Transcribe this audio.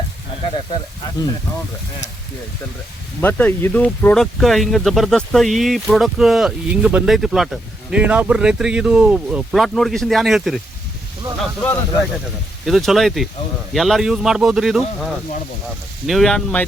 ಆ ಕಡೆ ಅಷ್ಟೇ ರೀ. ಹ್ಞೂ ರೀ, ಐತಲ್ರಿ. ಮತ್ತು ಇದು ಪ್ರಾಡಕ್ಟ್ ಹಿಂಗೆ ಜಬರ್ದಸ್ತ್ ಈ ಪ್ರಾಡಕ್ಟ್ ಹಿಂಗೆ ಬಂದೈತಿ ಪ್ಲಾಟ್. ನೀವು ಇನ್ನೊಬ್ರು ರೈತರಿಗೆ ಇದು ಪ್ಲಾಟ್ ನೋಡ್ಕಿಸಿಂದ ಏನು ಹೇಳ್ತೀರಿ? ಇದು ಚಲೋ ಐತಿ, ಎಲ್ಲಾರು ಯೂಸ್ ಮಾಡ್ಬೋದ್ರಿ ಇದು. ನೀವು ಏನ್ ಮಾಹಿತಿ?